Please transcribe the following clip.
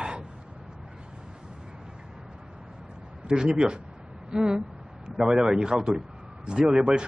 Ты же не пьешь? Давай, давай, не халтурь. Сделали большой.